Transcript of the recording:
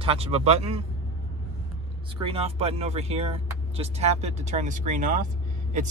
Touch of a button, screen off button over here. Just tap it to turn the screen off. It's